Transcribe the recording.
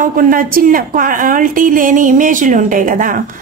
అవ్వకుండా చిన్న క్వాలిటీ లేని ఇమేజ్లు ఉంటాయి కదా.